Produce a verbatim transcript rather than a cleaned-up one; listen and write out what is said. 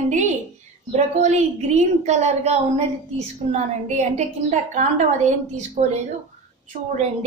అండి broccoli green కలర్గా ఉన్నది తీసుకున్నానండి. అంటే కింద కాండం అదేం తీసుకోలేదు చూడండి.